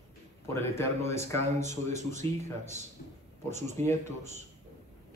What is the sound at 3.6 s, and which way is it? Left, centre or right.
Speech, right.